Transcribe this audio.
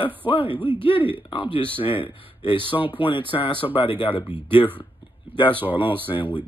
That's funny. We get it. I'm just saying, at some point in time, somebody got to be different. That's all I'm saying with